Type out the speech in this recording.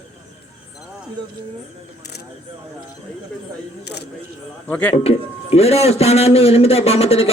Okay. Okay. ఏడవ స్థానాన్ని ఎనిమిదవ బహుమతిని.